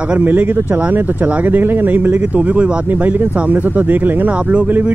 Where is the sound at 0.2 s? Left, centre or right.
Right.